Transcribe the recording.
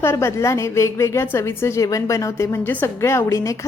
बदलाने वेगवेगळ्या चवीचं जेवण बनवते, म्हणजे सगळे आवडीने.